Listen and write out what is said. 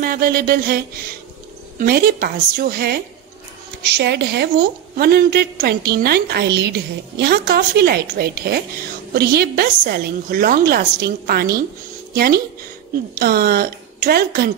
में अवेलेबल है। मेरे पास जो है शेड है वो 129 आईलिड है। यहाँ काफ़ी लाइट वेट है और ये best selling long lasting पानी यानी 12 घंटे।